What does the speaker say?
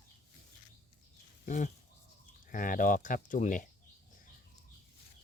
หาดอกครับจุ่มนี่